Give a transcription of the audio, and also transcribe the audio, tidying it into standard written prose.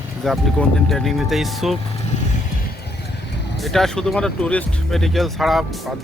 যে আপনি কোন দিন ট্রেনিং নিতে ইচ্ছুক। এটা শুধুমাত্র ট্যুরিস্ট মেডিকেল ছাড়া বাদ।